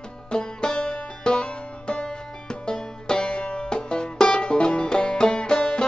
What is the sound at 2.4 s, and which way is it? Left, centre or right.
Music, left.